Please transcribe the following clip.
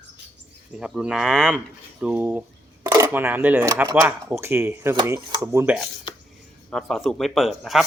นี่ครับดูน้ำดู หม้อน้ำได้เลยนะครับว่าโอเคเครื่องตัวนี้สมบูรณ์แบบ น็อตฝาสูบไม่เปิดนะครับ